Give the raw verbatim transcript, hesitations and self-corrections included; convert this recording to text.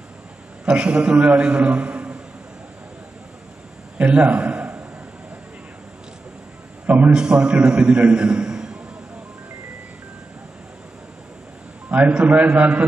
കർഷക തൊഴിലാളികളും എല്ലാം കമ്മ്യൂണിസ്റ്റ് പാർട്ടിയുടെ പിന്നിലണിനിരന്നു. ആയിരത്തി തൊള്ളായിരത്തി നാൽപ്പത്തി.